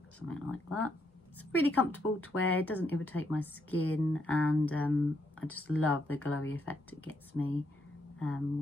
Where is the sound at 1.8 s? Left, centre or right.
Left.